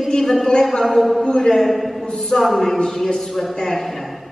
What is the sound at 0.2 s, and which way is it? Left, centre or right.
A woman's voice, centre.